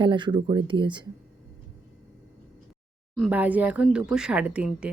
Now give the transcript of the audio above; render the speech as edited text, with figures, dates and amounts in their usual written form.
খেলা শুরু করে দিয়েছে। বাজে এখন দুপুর 3:30।